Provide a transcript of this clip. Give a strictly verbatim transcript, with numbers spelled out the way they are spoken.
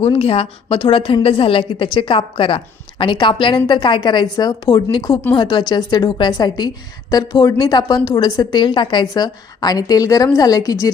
घ्या, मग थोडा थंड झाला की त्याचे काप करा. आणि कापल्यानंतर काय करायचं, फोडणी खूप महत्त्वाची असते ढोकळ्यासाठी. तर फोडणीत आपण थोडंसं तेल टाकायचं आणि तेल गरम झालं की जिरे.